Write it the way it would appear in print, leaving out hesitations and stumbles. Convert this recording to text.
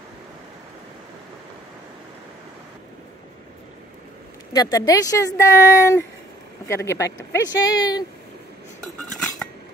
Got the dishes done. I've got to get back to fishing.